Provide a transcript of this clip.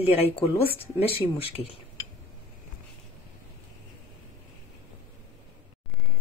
اللي غيكون الوسط ماشي مشكل.